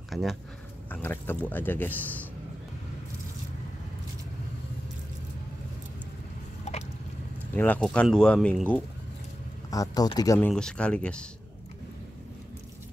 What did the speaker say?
Makanya anggrek tebu aja guys. Ini lakukan 2 minggu atau 3 minggu sekali guys.